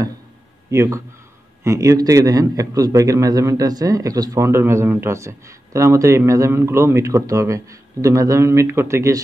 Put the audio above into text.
ইউক, হ্যাঁ, ইউক থেকে দেখেন অ্যাক্রস ব্যাকের মেজারমেন্ট আছে, অ্যাক্রস ফ্রন্টের মেজারমেন্ট আছে। তাহলে আমাদের এই মেজারমেন্টগুলো মিট করতে হবে। কিন্তু মেজারমেন্ট মিট করতে গিয়ে।